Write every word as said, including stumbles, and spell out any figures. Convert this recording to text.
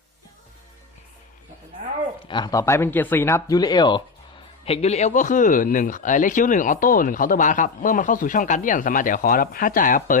อ่ะต่อไปเป็นเกรดสี่นะครับยูริเอล เทคยูริเอลก็คือหนึ่งเออเลคิวหนึ่ง auto หนึ่ง counter blast ครับ เมื่อมันเข้าสู่ช่อง guardian สามารถจ่าย cost ครับห้าจ่ายครับเปิด